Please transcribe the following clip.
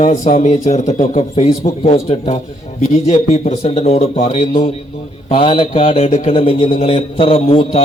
സ്വാമിയെ ചേർത്തിട്ടൊക്കെ Facebook post ഇട്ട BJP പ്രസിഡന്റിനോട് പറയുന്നു, പാലക്കാട് എടുക്കണമെങ്കിൽ നിങ്ങൾ എത്ര മൂത്ത